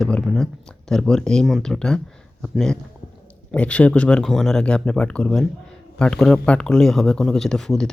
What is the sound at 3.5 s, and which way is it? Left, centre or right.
Speech, centre.